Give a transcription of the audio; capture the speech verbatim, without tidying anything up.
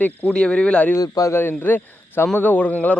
கூடிய விரைவில் அறிவிப்பார்கள் என்று சமூக ஊடகங்களில்.